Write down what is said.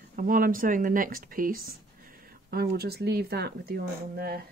And while I'm sewing the next piece, I will just leave that with the iron on there.